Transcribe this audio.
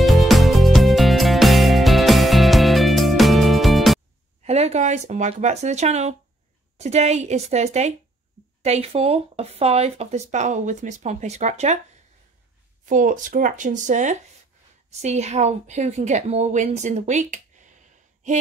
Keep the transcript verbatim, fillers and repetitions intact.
Hello guys and welcome back to the channel. Today is Thursday, day four of five of this battle with Miss Pompeii Scratcher for Scratch and Surf. See how who can get more wins in the week. Here